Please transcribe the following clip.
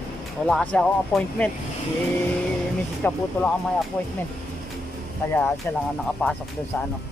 Wala kasi akong appointment. Si Mrs. Caputo lang ang may appointment. Kaya siya lang ang nakapasok dun sa ano.